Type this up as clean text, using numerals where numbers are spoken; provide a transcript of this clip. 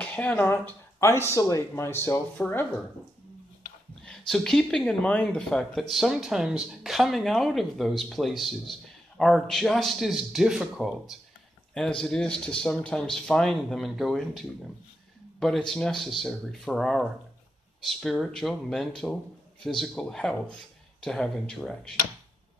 Cannot isolate myself forever. So keeping in mind the fact that sometimes coming out of those places are just as difficult as it is to sometimes find them and go into them. But it's necessary for our spiritual, mental, physical health to have interaction.